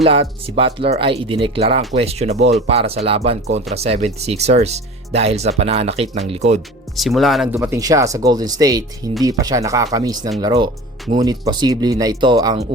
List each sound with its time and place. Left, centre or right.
0.0 s speech: right
6.9 s speech: centre
7.5 s speech: centre